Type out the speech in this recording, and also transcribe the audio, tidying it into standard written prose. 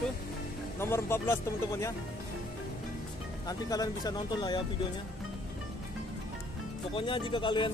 Nomor 14 teman-teman ya. Nanti kalian bisa nonton lah ya videonya. Pokoknya jika kalian